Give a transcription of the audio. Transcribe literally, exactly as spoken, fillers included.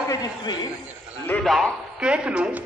KG sweet లేదా cake ను.